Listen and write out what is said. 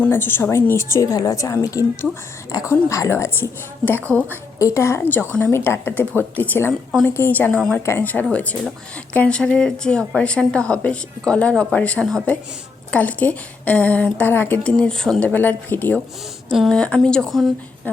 কেমন আছো সবাই? নিশ্চয়ই ভালো আছো। আমি কিন্তু এখন ভালো আছি। দেখো, এটা যখন আমি টাটাতে ভর্তি ছিলাম, অনেকেই জানো আমার ক্যান্সার হয়েছিল। ক্যান্সারের যে অপারেশানটা হবে, গলার অপারেশান হবে কালকে, তার আগের দিনের সন্ধেবেলার ভিডিও। আমি যখন